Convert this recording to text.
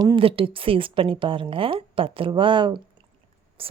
இந்த tips use பண்ணி பாருங்கள். 10 ரூபா.